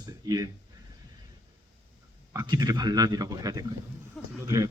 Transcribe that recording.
이게 악기들의 반란이라고 해야 될까요? 솔로들의.